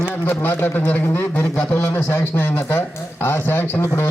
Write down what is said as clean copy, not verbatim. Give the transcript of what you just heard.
మాట్లాడటం జరిగింది. దీనికి గతంలోనే శాంక్షన్ అయిందట. ఆ శాంక్షన్ ఇప్పుడు.